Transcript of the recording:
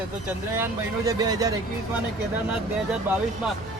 તો ચંદ્રયાન બન્યું છે 2021માં અને કેદારનાથ 2022માં.